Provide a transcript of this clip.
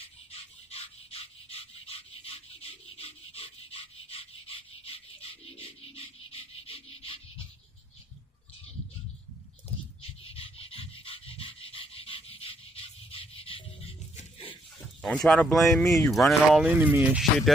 Don't try to blame me. You running all into me and shit.